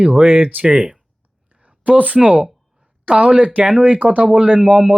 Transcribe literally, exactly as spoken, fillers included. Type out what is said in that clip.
হয়েছে। প্রশ্ন, তাহলে কেন এই কথা বললেন মোহাম্মদ?